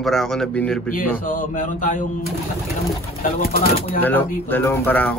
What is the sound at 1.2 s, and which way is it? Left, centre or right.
Speech, left.